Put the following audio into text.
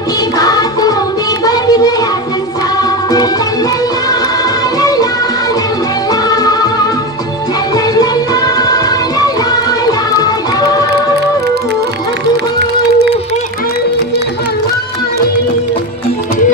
की बातों में बन गया संसार। भगवान है अर्ज हमारी।